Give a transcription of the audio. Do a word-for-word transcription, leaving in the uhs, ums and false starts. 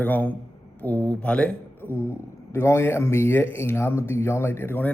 ဒီကောင်ဟိုဘာလဲဟိုဒီကောင်ရဲ့အမေရဲ့အိမ်လားမသိဘူးရောင်းလိုက်တယ်ဒီကောင်နဲ့။